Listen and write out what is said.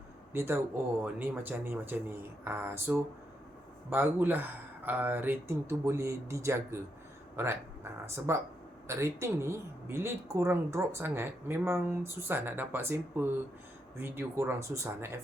Dia tahu, oh, ni macam ni, macam ni. So barulah rating tu boleh dijaga. Alright. Sebab rating ni bila korang drop sangat, memang susah nak dapat sampel, video korang susah nak.